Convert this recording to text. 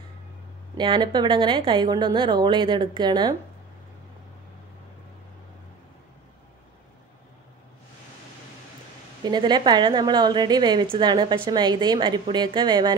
ഞാനിപ്പോൾ ഇവിടെ അങ്ങനെ കൈകൊണ്ടൊന്ന് റോൾ ചെയ്തെടുക്കുകയാണ്. പിന്നെ ഇതിലെ പഴം നമ്മൾ ഓൾറെഡി വേവിച്ചതാണ്. പക്ഷെ മൈദയും അരിപ്പൊടിയൊക്കെ വേവാൻ.